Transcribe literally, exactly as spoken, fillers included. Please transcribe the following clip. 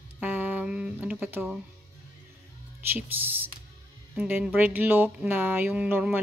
Um, ano ba to? Chips. And then bread loaf na yung normal.